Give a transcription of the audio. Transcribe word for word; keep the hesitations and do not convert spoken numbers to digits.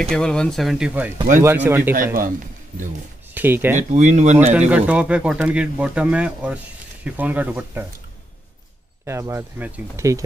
केवल one seventy five. One seventy five देखो। ठीक है। ये to in one है। कॉटन का टॉप है, कॉटन की बॉटम है और शिफॉन का दुपट्टा है। क्या बात है, मैचिंग का। ठीक है।